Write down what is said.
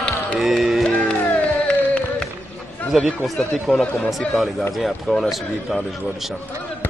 Et vous aviez constaté qu'on a commencé par les gardiens, après on a suivi par les joueurs de champ.